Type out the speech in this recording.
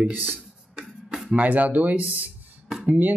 Mais A2, menos.